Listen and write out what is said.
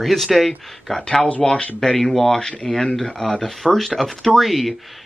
His stay, got towels washed, bedding washed, and the first of three